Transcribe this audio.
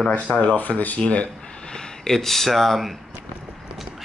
When I started off in this unit, it's